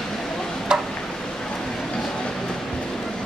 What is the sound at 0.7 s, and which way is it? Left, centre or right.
Tick-tock, centre.